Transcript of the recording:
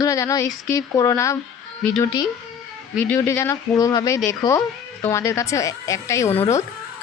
বন্ধুরা যেন স্কিপ করো না ভিডিওটি যেন পুরোভাবেই দেখো, তোমাদের কাছে একটাই অনুরোধ।